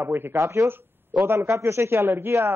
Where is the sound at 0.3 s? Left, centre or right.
Right.